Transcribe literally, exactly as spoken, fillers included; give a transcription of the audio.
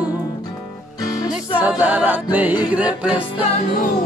Nek sada ratne igre prestanu.